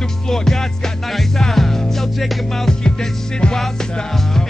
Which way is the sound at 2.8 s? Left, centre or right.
Left.